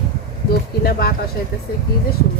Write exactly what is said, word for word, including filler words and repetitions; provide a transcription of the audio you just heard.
দক্ষিণা বাতাস হইতেছে, কি যে সুন্দর।